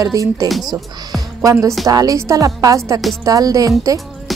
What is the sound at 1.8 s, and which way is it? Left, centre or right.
A woman's voice, right.